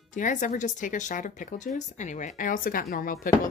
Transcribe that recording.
Do you guys ever just take a shot of pickle juice? Anyway, I also got normal pickle.